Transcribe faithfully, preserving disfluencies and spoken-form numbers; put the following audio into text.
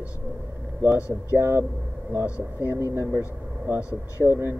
Loss of job, loss of family members, loss of children.